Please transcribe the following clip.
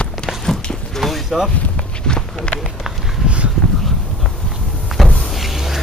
Skal du lige så?